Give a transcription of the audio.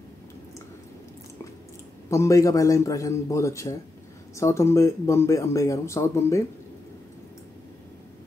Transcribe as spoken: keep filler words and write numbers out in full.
बम्बई का पहला इंप्रेशन बहुत अच्छा है। साउथ बम्बे बम्बे अम्बे कह रहा हूँ, साउथ बम्बे।